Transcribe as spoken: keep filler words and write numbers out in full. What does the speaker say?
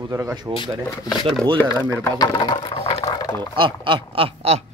कबूतर का शौक करें। कबूतर बहुत ज़्यादा मेरे पास हो गए। तो आ आ आ आ।